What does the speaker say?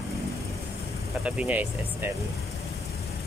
Katabi niya is SM.